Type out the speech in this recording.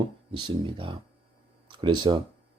있습니다. 그래서